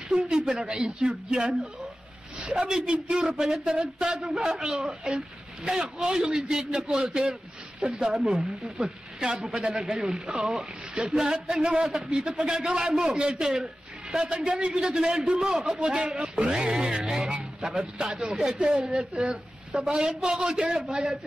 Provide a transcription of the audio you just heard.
Hindi ba naka-insured yan? Ah, may pintura pa yan, tarantado ka! Kaya ko yung insignia ko, sir. Tandaan mo, kabo ka na lang ngayon. Oo. Yes, sir. Lahat ng nawasak dito, pagagawa mo! Yes, sir. Tatanggalin ko sa sweldo mo! Opo, sir. Tarantado! Yes, sir. Yes, sir. Sa bayan po ako, sir. Bayan, sir.